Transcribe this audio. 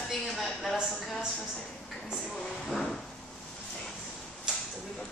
Thing and let us look at us for a second? Can we see what we've got? Thanks.